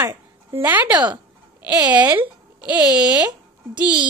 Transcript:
Ladder. L A D.